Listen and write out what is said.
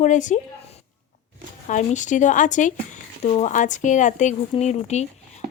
করেছি, আর মিষ্টি তো আছেই। তো আজকে রাতে ঘুগনি রুটি।